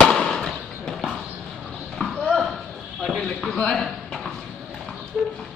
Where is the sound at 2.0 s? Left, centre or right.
Left.